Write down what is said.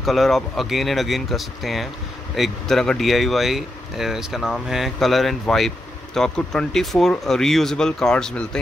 Colour आप again and again कर सकते हैं, एक तरह का DIY, इसका नाम है colour and wipe. तो आपको 24 रीयूजेबल कार्ड्स मिलते।